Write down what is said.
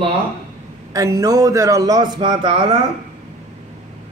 And know that Allah subhanahu wa ta'ala.